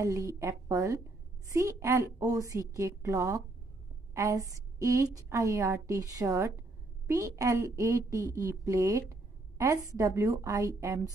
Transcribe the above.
Apple, CLOCK clock, SHIRT shirt, PLATE plate, SWIM.